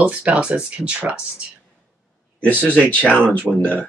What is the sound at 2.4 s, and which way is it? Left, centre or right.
Speech, left.